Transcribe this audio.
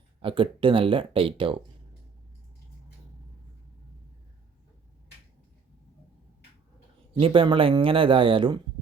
ആ കെട്ട് നല്ല ടൈറ്റാവും. ഇനിയിപ്പോൾ നമ്മൾ എങ്ങനെ ഇതായാലും.